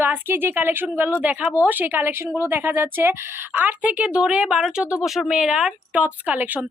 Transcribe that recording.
আজকে যে কালেকশনগুলো দেখাবো সেই কালেকশনগুলো দেখা যাচ্ছে 8 থেকে ধরে 12-14 বছর মেয়েরার টপস কালেকশন।